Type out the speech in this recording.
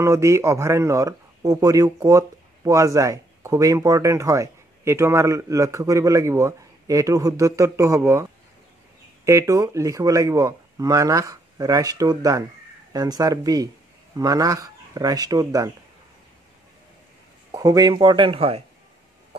নদী অভয়াৰণ্যৰ উপৰিও ক'ত পোৱা যায়? খুবেই ইম্পৰ্টেণ্ট হয়, এইটো আমাৰ লক্ষ্য কৰিব লাগিব। এইটোৰ শুদ্ধ উত্তৰটো হ'ব, এইটো লিখিব লাগিব মানাস ৰাষ্ট্ৰীয় উদ্যান। এনচাৰ বি, মানাস ৰাষ্ট্ৰীয় উদ্যান। খুবেই ইম্পৰ্টেণ্ট হয়।